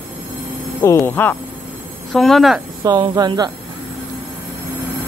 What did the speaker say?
5号，松山站，松山站。